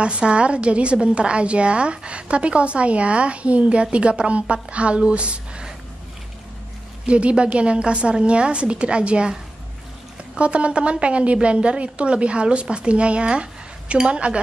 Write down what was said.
Kasar, jadi sebentar aja. Tapi kalau saya hingga 3/4 halus. Jadi bagian yang kasarnya sedikit aja. Kalau teman-teman pengen di blender itu lebih halus pastinya ya. Cuman agak